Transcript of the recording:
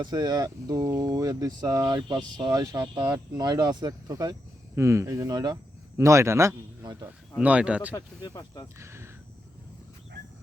আছে 2 2 4 5 6 7 8 9টা আছে এক থোকায়। এই যে 9টা। 9টা না? 9টা আছে। 9টা আছে। 5টা আছে।